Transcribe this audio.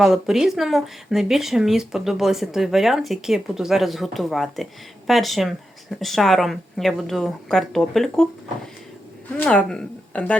По-різному. Найбільше мені сподобався той варіант, який я буду зараз готувати. Першим шаром я буду картопельку, ну, а далі.